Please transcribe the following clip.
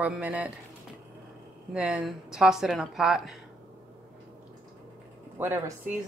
A minute, then toss it in a pot. Whatever season.